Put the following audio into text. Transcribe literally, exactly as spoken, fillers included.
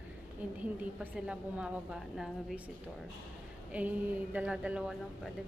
And hindi pa sila bumababa na visitor. Eh, dala-dalawa lang pwede.